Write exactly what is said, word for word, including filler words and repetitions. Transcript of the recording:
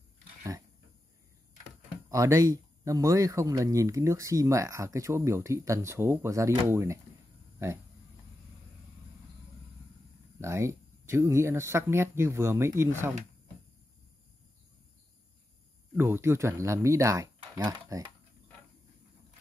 Này. Ở đây nó mới hay không là nhìn cái nước xi mạ ở cái chỗ biểu thị tần số của radio này này. Đây. Đấy, chữ nghĩa nó sắc nét như vừa mới in xong. Đủ tiêu chuẩn là Mỹ đài nha. Đây.